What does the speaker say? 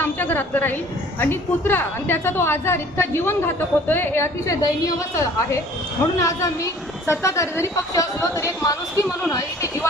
आमच्या घरातलं राहील आणि कुत्रा आणि त्याचा तो आजार इतका जीवनघातक होतोय, हे अतिशय दयनीय अवस्था आहे. म्हणून आज आम्ही सत्ताधारी जरी पक्ष असलो तरी एक माणुसकी म्हणून इथे जीवा.